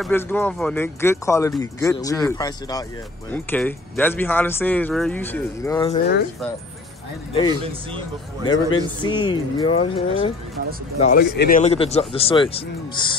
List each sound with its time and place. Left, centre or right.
0.0 s speech: centre
7.6 s speech: centre
8.7 s speech: centre
11.1 s speech: left